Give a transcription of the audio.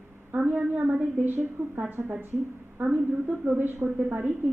আমি আমাদের দেশের খুব কাছাকাছি। আমি দ্রুত প্রবেশ করতে পারি।